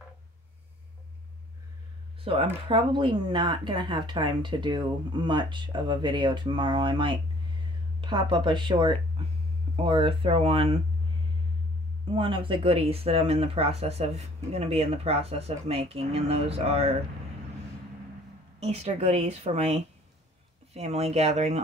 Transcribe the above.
So I'm probably not going to have time to do much of a video tomorrow. I might pop up a short or throw on one of the goodies that I'm going to be in the process of making, and those are Easter goodies for my family gathering.